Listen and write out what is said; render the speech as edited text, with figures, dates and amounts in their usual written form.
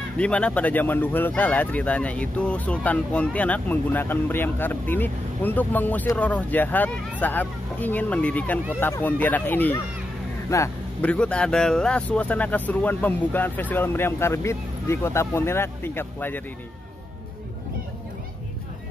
Di mana pada zaman dahulu kala ceritanya itu Sultan Pontianak menggunakan meriam karbit ini untuk mengusir roh-roh jahat saat ingin mendirikan kota Pontianak ini. Nah, berikut adalah suasana keseruan pembukaan Festival Meriam Karbit di kota Pontianak tingkat pelajar ini.